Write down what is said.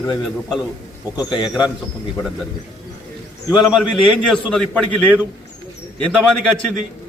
20,000 రూపాయలు ఒక్కొక్క ఎకరానికి చొప్పున ఇవ్వడం జరిగింది. ఇవాళ మరి వీళ్ళు ఏం చేస్తున్నారు? ఇప్పటికీ లేదు. ఎంతమందికి వచ్చింది?